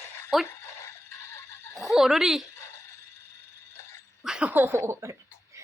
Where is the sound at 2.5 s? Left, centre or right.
Left.